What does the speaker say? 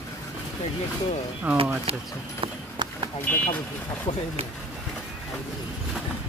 Pregnant তো। ও আচ্ছা আচ্ছা। একবার খাবো।